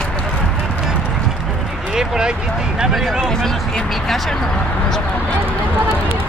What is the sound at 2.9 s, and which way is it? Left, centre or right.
Speech, centre.